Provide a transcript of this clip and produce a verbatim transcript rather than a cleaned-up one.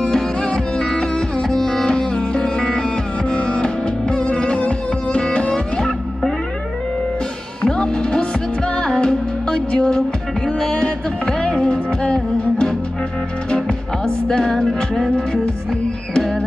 Nap hosszat várok, agyalok, mi lehet a fejedben, aztán a csend közli velem.